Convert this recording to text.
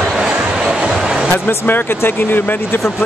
Has Miss America taken you to many different places?